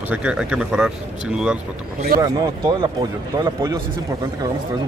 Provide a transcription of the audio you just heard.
Pues hay que mejorar sin duda los protocolos. No, todo el apoyo sí es importante que lo hagamos a través de un